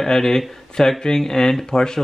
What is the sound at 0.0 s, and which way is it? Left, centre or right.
Speech, centre.